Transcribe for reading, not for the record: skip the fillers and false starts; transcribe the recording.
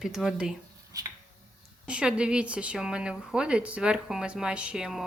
Під води. Що, дивіться, що в мене виходить. Зверху ми змащуємо.